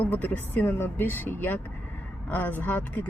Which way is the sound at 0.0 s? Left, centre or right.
Left.